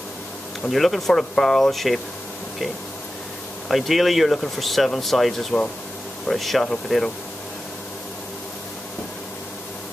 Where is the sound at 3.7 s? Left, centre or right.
Centre.